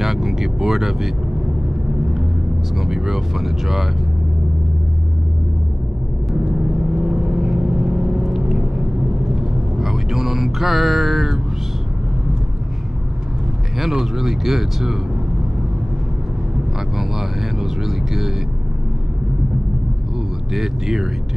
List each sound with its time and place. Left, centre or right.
0.0 s vehicle: centre
2.8 s speech: centre
7.0 s vehicle: centre
9.8 s music: centre
13.7 s music: centre
16.9 s music: centre
20.5 s music: centre